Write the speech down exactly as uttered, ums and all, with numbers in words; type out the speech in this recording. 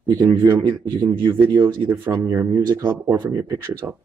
You can view 'em, you can view videos either from your Music Hub or from your Pictures Hub.